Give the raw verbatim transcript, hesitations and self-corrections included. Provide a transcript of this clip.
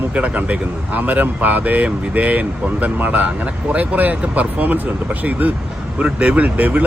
മമ്മൂക്കയുടെ കണ്ടേക്കുന്നത്. അമരം, പാഥേയം, വിധേയൻ, പൊന്തന്മാട, അങ്ങനെ കുറെ കുറേയൊക്കെ പെർഫോമൻസ് ഉണ്ട്. പക്ഷെ ഇത് ഒരു ഡെവിൾ ഡെവിൾ.